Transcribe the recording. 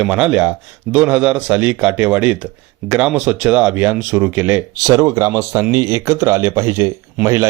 म्हणाल्या, 2000 साली काटेवाडीत ग्रामस्वच्छता अभियान सुरू केले. सर्व ग्रामस्थांनी एकत्र आले पाहिजे. महिला.